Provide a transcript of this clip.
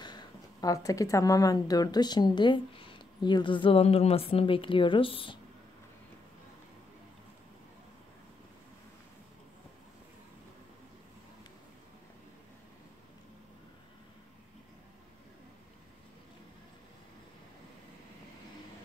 Alttaki tamamen durdu. Şimdi yıldızlı olan durmasını bekliyoruz.